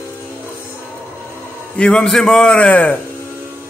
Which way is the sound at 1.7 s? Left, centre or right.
Centre.